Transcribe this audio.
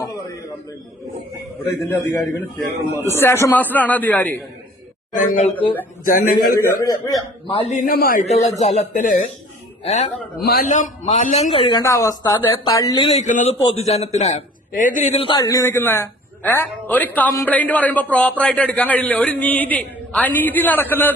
ഇവിടെ ഇതിന്റെ അധികാരികൾ സ്റ്റേഷൻ സ്റ്റേഷൻ മാസ്റ്ററാണ് അധികാരി. ജനങ്ങൾക്ക് മലിനമായിട്ടുള്ള ജലത്തില് മലം കഴുകേണ്ട അവസ്ഥ. അതെ, തള്ളി നിൽക്കുന്നത് പൊതുജനത്തിന്. ഏത് രീതിയിൽ തള്ളി നിൽക്കുന്നത്? ഒരു കംപ്ലൈന്റ് പറയുമ്പോ പ്രോപ്പർ ആയിട്ട് എടുക്കാൻ കഴിയില്ല. ഒരു നീതി അനീതി നടക്കുന്നത്.